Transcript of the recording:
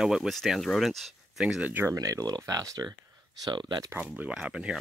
Know what withstands rodents? Things that germinate a little faster. So that's probably what happened here.